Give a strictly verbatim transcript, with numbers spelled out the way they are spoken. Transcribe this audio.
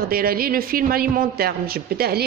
دايرة ليه le film alimentaire، مجبده عليه.